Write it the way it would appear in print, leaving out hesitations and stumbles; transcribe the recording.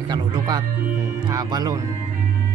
Kalulukat, abalon.